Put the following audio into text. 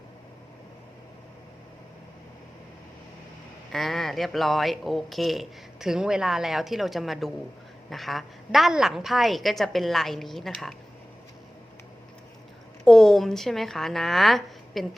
เรียบร้อยโอเค ถึงเวลาแล้วที่เราจะมาดูนะคะ ด้านหลังไพ่ก็จะเป็นลายนี้นะคะ โอมใช่ไหมคะนะ เป็น